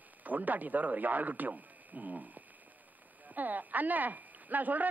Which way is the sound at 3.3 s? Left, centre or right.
Right.